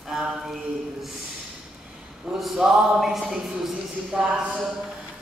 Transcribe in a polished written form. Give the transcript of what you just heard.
Amigos, os homens têm fuzis de caça.